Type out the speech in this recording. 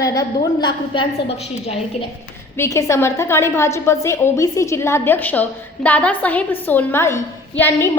2 लाख रुपयांचं बक्षीस जाहीर केलंय. विखे समर्थक आणि भाजपचे ओबीसी जिल्हाध्यक्ष दादासाहेब सोनमाळी यांनी.